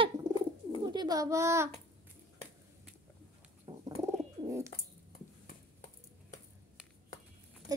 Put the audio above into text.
ওরে বাবা।